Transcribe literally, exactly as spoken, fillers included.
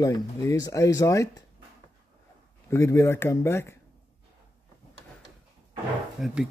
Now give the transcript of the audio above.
There's A's height. Look at where I come back. That.